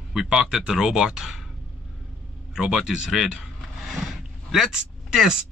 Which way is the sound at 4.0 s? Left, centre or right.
Centre.